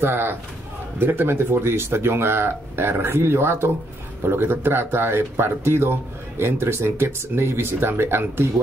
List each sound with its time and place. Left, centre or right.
0.0 s speech: right